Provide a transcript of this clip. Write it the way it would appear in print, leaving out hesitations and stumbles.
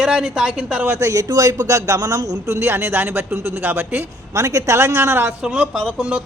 తీరాన్ని తాకిన తర్వాత ఎటువైపుగా గమనం ఉంటుంది అనే దాన్ని బట్టి ఉంటుంది. కాబట్టి మనకి తెలంగాణ రాష్ట్రంలో 11వ